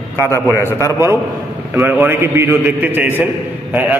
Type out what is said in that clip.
কাদা পড়ে আছে। তারপরেও মানে অনেকে ভিডিও দেখতে চেয়েছেন।